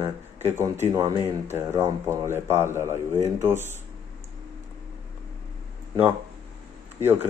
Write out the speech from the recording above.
che continuamente rompono le palle alla Juventus? No, io credo.